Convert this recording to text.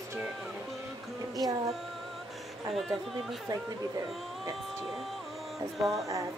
Year and hit me up. I will definitely most likely be there next year, as well as.